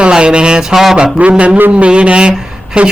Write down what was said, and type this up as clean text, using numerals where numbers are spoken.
อะไรนะฮะชอบแบบรุ่นนั้นรุ่นนี้นะให้